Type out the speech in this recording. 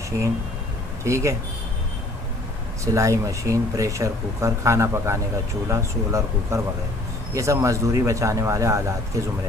Machine, ठीक है, सिलाई machine, pressure cooker, खाना पकाने का चूल्हा, सोलर कुकर वगैरह, ये सब मज़दूरी बचाने वाले आलात के ज़ुमरे।